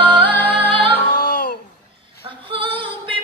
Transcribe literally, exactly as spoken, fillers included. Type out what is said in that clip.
I hope.